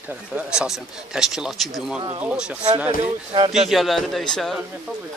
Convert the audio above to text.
Tərəfə əsasən təşkilatçı güman olunan şəxslərdir. Digərləri də isə.